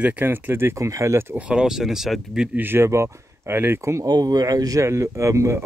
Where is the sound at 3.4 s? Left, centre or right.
Right.